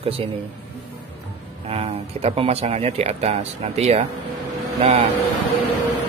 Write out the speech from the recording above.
Ke sini. Nah, kita pemasangannya di atas nanti ya. Nah,